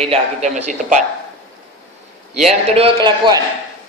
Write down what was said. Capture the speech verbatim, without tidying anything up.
Akidah kita mesti tepat. Yang kedua, kelakuan.